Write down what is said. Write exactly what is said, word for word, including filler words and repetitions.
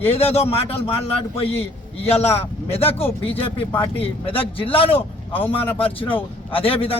ఏదేదో మాటలు మాట్లాడిపోయి ఇవాళ మెదకు బీజేపీ పార్టీ మెదక్ జిల్లాను అవమానపరిచినావు. అదేవిధంగా.